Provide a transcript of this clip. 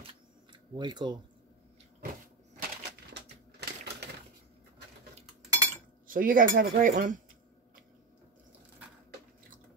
Way cool. So you guys have a great one.